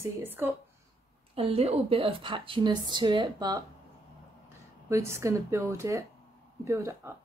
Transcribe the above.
See, it's got a little bit of patchiness to it, but we're just going to build it up.